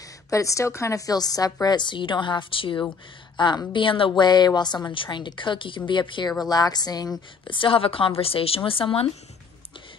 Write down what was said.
But it still kind of feels separate, so you don't have to be in the way while someone's trying to cook. You can be up here relaxing, but still have a conversation with someone.